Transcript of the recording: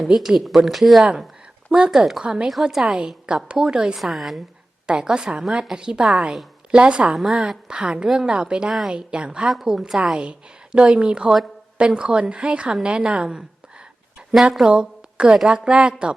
วิกฤตบนเครื่อง เมื่อเกิดความไม่เข้าใจกับผู้โดยสาร แต่ก็สามารถอธิบาย และสามารถผ่านเรื่องราวไปได้อย่างภาคภูมิใจ โดยมีพจน์เป็นคนให้คำแนะนำ นักรบเกิดรักแรกต่อ